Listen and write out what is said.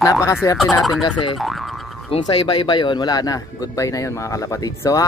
Napakaswerte natin kasi kung sa iba-iba yon, wala na. Goodbye na yon mga kalapatids. So